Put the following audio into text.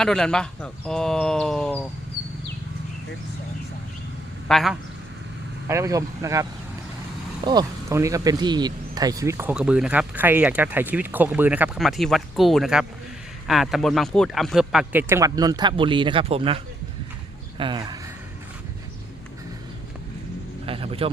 โดนแล้วปะ ครับ โอ้ ไปฮะ ไปท่านผู้ชมนะครับ โอ้ตรงนี้ก็เป็นที่ถ่ายชีวิตโคกระบือนะครับ ใครอยากจะถ่ายชีวิตโคกระบือนะครับเข้ามาที่วัดกู้นะครับ ตำบลบางพูดอำเภอปากเกร็ดจังหวัดนนทบุรีนะครับ ผมนะ ไปท่านผู้ชม